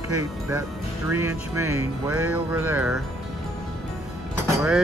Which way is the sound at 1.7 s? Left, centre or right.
Right.